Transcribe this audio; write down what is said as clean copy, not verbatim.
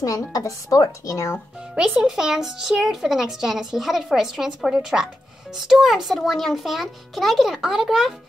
Of the sport, you know. Racing fans cheered for the NexGen as he headed for his transporter truck. "Storm," said one young fan, "can I get an autograph?"